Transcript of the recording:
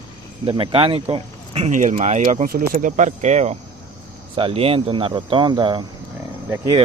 De mecánico, y el mae iba con sus luces de parqueo, saliendo en la rotonda de aquí.